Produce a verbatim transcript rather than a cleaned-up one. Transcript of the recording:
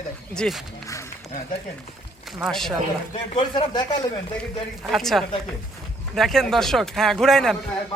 জি। হ্যাঁ, দেখেন। মাশাআল্লাহ। দড়ি ছাড়া দেখা নেবেন, দেখেন। আচ্ছা। দেখেন। দেখেন দর্শক, হ্যাঁ, ঘুরাই নেন।